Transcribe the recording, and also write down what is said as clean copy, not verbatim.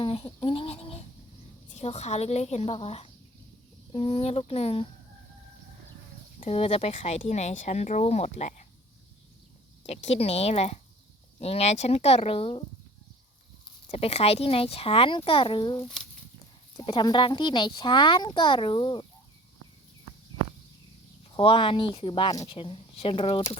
นี่ไงนี่ไง สีขาวๆเล็กๆเห็นบอกว่า นี่ลูกหนึ่ง เธอจะไปไข่ที่ไหนฉันรู้หมดแหละ อย่าคิดหนีเลย ยังไงฉันก็รู้ จะไปขายที่ไหนฉันก็รู้ จะไปทำรังที่ไหนฉันก็รู้ เพราะว่านี่คือบ้านของฉัน ฉันรู้ทุก